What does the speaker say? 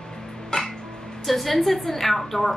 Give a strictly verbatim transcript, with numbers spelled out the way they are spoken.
So since it's an outdoor